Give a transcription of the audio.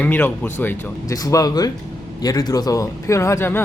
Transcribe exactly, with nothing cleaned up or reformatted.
백미라고 볼 수가 있죠. 이제 주박을 예를 들어서 표현을 하자면.